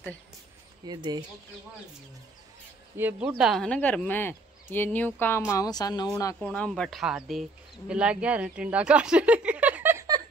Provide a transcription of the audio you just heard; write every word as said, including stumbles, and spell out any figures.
ये देख, ये बूढ़ा है ना घर में, ये न्यू काम आओ सा नौना कोना बैठा दे, ये लग गया रे टिंडा काट।